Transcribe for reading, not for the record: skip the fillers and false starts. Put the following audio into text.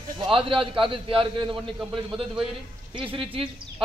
वो आज रे आज कागज तैयार करीने वणी कंप्लीट मदद वई री। तीसरी चीज।